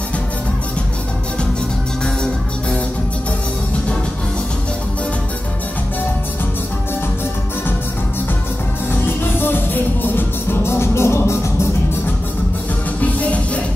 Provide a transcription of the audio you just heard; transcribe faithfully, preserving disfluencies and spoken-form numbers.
I najbože moj, dobro.